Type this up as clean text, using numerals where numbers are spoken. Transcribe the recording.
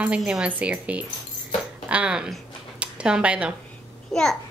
Don't think they want to see your feet. Tell them bye though. Yeah.